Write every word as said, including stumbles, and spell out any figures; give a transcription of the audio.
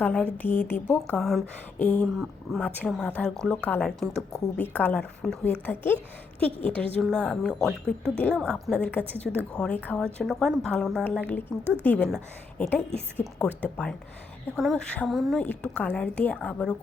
Colour দিয়ে দিব, কারণ এই মাছের মাথাগুলো কালার কিন্তু খুবই কালারফুল হয়ে থাকে। ঠিক এটার জন্য আমি অল্প একটু দিলাম। আপনাদের কাছে যদি ঘরে খাওয়ার জন্য করেন, ভালো না লাগলে কিন্তু দিবেন না, এটা স্কিপ করতে পারেন। এখন আমি সামান্য একটু কালার দিয়ে আবারও।